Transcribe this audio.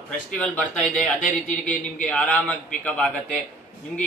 Festival ಬರ್ತಾ ಇದೆ, ಅದೇ ರೀತಿ ನಿಮಗೆ ಆರಾಮಾಗಿ ಪಿಕಪ್ ಆಗುತ್ತೆ ನಿಮಗೆ.